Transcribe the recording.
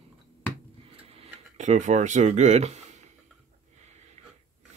So far, so good.